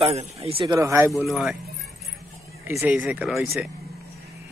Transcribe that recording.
पागल ऐसे करो, हाय बोलो, हाय, ऐसे ऐसे करो, ऐसे।